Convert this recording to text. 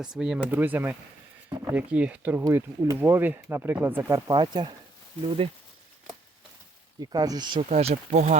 Своїми друзями, які торгують у Львові, наприклад, Закарпаття люди. І кажуть, що, каже, погано.